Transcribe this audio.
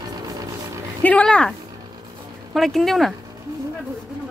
निर्मला, मलाई किनिदेऊ न।